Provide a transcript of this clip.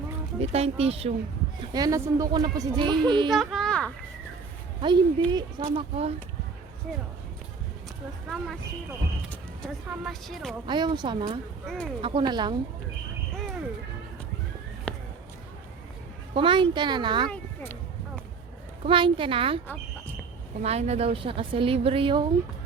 Hindi tayong tissue. Ayan, nasundo ko na po si Jay. 혼자가. Ay, hindi. Sama ka. 싫어. 나 sama 싫어. 나 sama 싫어. Ayaw mo sama? 응. Ako na lang. 응. Kumain ka na, nak? Kumain ka na? 아빠. Kumain na daw siya kasi libre yung